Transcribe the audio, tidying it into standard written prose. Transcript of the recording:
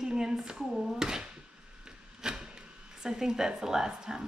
In school, because I think that's the last time.